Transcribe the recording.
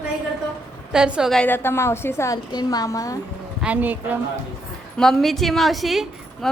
तर so guys, आता मावशी चालतील, मामा आणि इकडं मम्मीची मावशी.